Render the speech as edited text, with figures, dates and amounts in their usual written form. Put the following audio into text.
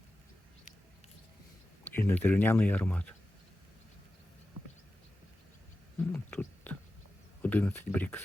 І нерівняний аромат. Тут 11 брікс.